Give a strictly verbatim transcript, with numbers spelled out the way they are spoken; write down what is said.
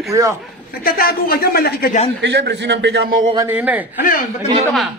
Kuya. Nagtatago ka dyan, malaki ka dyan. Eh, siyempre, sinampiga mo ko kanina eh. Ano yun? Ba't Nandito ka.